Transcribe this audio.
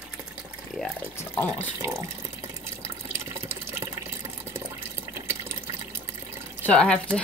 Yeah, it's almost full. So I have to